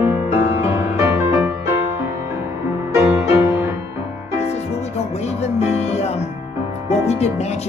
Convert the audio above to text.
This is where we go waving the, well, we did matches.